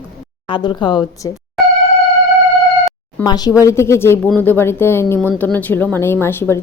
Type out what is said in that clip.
আদর খাওয়া হচ্ছে। মাসি বাড়ি থেকে যেই বনুদের বাড়িতে নিমন্ত্রণ ছিল, মানে এই মাসি বাড়ি।